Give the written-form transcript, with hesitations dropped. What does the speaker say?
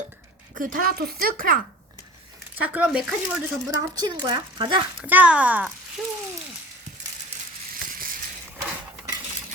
그 타나토스 크랑. 자, 그럼 메카니멀도 전부 다 합치는 거야. 가자. 가자.